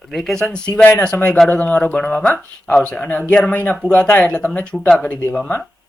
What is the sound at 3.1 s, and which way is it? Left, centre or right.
Speech, left.